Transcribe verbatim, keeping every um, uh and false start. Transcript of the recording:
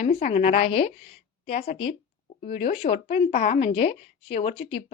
मी सांगणार आहे. त्यासाठी व्हिडिओ शेवटपर्यंत पहा, म्हणजे शेवटची टिप.